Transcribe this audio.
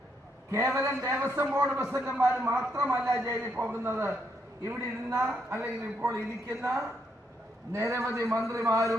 കേവലം ദേവസ്വം ബോർഡ് പ്രസിഡന്റുമാർ മാത്രമല്ല ജയിലിൽ പോകുന്നത്. ഇവിടെ ഇരുന്ന അല്ലെങ്കിൽ ഇപ്പോൾ ഇരിക്കുന്ന നിരവധി മന്ത്രിമാരും.